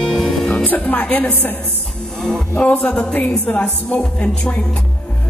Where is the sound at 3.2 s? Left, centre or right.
Left.